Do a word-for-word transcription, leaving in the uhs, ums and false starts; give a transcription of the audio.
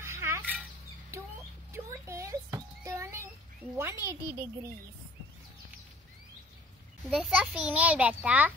Has two, two tails turning one eighty degrees. This is a female betta.